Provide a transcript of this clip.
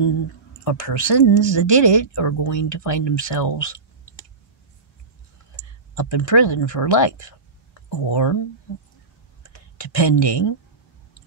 Or persons that did it are going to find themselves up in prison for life, or depending.